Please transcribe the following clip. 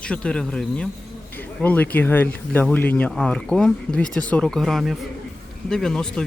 4 гривні. Великий гель для гоління Арко 240 грамів 98.